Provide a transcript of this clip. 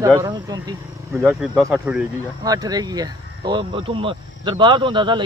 1234۔ گنجائش بھی 10 8 رہ گئی ہے۔ 8 رہ گئی ہے۔ تو اتھوں دربار تو اندازہ۔